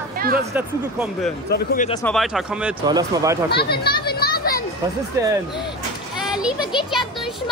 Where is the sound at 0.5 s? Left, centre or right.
Centre.